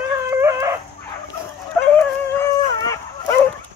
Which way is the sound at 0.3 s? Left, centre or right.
Centre.